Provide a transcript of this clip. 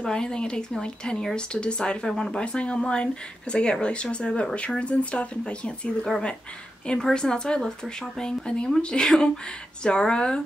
Buy anything, it takes me like 10 years to decide if I want to buy something online because I get really stressed out about returns and stuff, and if I can't see the garment in person. That's why I love thrift shopping. I think I'm gonna do Zara.